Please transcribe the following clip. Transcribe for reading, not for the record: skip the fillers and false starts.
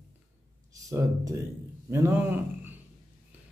Sadei. Maintenant.